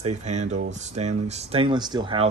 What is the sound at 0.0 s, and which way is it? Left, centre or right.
Speech, right.